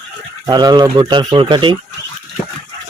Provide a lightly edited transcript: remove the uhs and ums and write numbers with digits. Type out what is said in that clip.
আর হলো ভুট্টার ফুলকাটি।